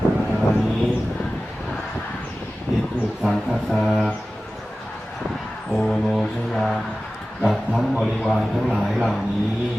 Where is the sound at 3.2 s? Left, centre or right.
Centre.